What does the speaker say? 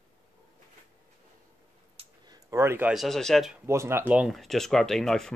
Alrighty guys, as I said, wasn't that long, just grabbed a knife from